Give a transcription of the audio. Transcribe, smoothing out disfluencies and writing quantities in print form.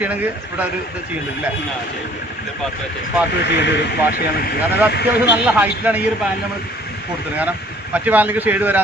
ചെയ്യണമെങ്കിൽ ഇവിടെ ഒരു ഇത് ചെയ്യേണ്ടി വരും അല്ലേ? പാത്ത് ചെയ്യേണ്ടി വരും വാഷ് ചെയ്യാൻ വേണ്ടി. കാരണം അത് അത്യാവശ്യം നല്ല ഹൈറ്റിലാണ് ഈ ഒരു പാനൽ നമ്മൾ കൊടുത്തത്. കാരണം മറ്റ് പാനലിലേക്ക് ഷെയ്ഡ്.